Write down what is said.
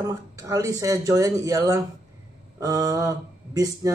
Pertama kali saya join ialah bisnya.